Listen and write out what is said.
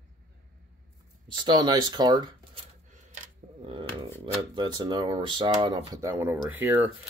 Still a nice card. That's another one we're solid. I'll put that one over here.